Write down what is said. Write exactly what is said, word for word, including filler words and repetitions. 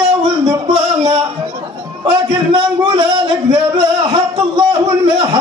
يا ولد بانا، وكل ما نقولها لك ذابا حق الله والمحل.